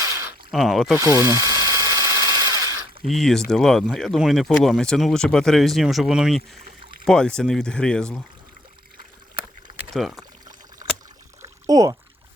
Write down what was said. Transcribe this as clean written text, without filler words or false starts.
А, отако воно їздить, ладно. Я думаю, не поломиться. Ну, лучше батарею знімемо, щоб воно мені пальця не відгризло. Так. О!